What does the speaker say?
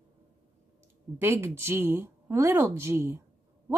Big G, little g.